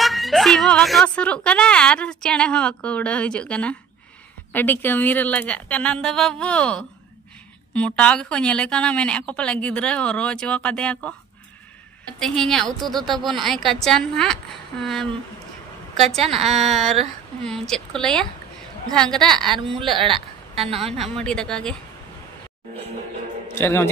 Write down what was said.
ᱥᱤᱢ ᱦᱚᱸ ᱵᱟᱠᱚ ᱥᱩᱨᱩᱜ ᱠᱟᱱᱟ ᱟᱨ ᱪᱮᱬᱮ ᱦᱚᱸ ᱵᱟᱠᱚ ᱩᱰᱟᱹᱣ ᱦᱤᱡᱩᱜ ᱠᱟᱱᱟ᱾ ᱟᱹᱰᱤ ᱠᱟᱹᱢᱤ ᱨᱮ ᱞᱟᱜᱟᱜ ᱠᱟᱱᱟ ᱫᱚ ᱵᱟᱹᱵᱩ᱾ ᱢᱚᱴᱟ ᱜᱮᱠᱚ ᱧᱮᱞᱮ ᱠᱟᱱᱟ, ᱢᱮᱱᱮᱫ ᱟᱠᱚ ᱯᱟᱞᱮ ᱜᱤᱫᱽᱨᱟᱹ ᱦᱚᱨᱦᱚ ᱦᱚᱪᱚ ᱟᱠᱟᱫᱮᱭᱟ ᱠᱚ᱾ ᱛᱮᱦᱮᱧᱟᱜ ᱩᱛᱩ ᱫᱚ ᱛᱟᱵᱚ ᱱᱚᱜᱼᱚᱭ ᱠᱟᱪᱟᱱ ᱦᱟᱸᱜ, ᱠᱟᱪᱟᱱ ᱟᱨ ᱪᱮᱫ ᱠᱚ ᱞᱟᱹᱭᱟ, ᱜᱷᱟᱸᱜᱽᱨᱟ ᱟᱨ ᱢᱩᱞᱟᱹ ᱟᱲᱟᱜ, ᱟᱨ ᱱᱚᱜᱼᱚᱭ ᱱᱟᱦᱟᱜ ᱢᱟᱹᱰᱤ ᱫᱟᱠᱟ ᱜᱮ᱾ ᱪᱮᱫ ᱞᱮᱠᱟᱢ?